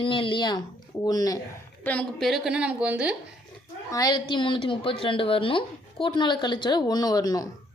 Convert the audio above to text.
எதுவுமே இல்லையா? 1. இப்போ நமக்கு பெருக்குன்னா நமக்கு வந்து 1332 வரணும். கூட்டினால கழிச்சாலும் 1 வரணும்.